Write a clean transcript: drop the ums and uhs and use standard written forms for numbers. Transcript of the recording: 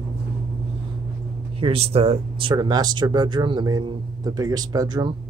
Here's the sort of master bedroom, the biggest bedroom.